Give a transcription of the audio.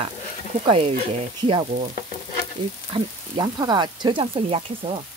고가예요. 이게 귀하고 이 양파가 저장성이 약해서.